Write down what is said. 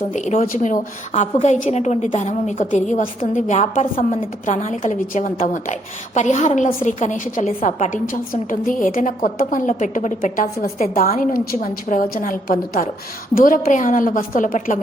ఈరోజు మీరు అప్పుగా ఇచ్చినటువంటి ధనము మీకు తిరిగి వస్తుంది. వ్యాపార సంబంధిత ప్రణాళికలు విజయవంతమవుతాయి. పరిహారంలో శ్రీ గణేష చాలీసా పఠించాల్సి ఉంటుంది. ఏదైనా కొత్త పనిలో పెట్టుబడి పెట్టాల్సి వస్తే దాని నుంచి మంచి ప్రయోజనాలు పొందుతారు. దూర ప్రయాణాల వస్తువుల పట్ల.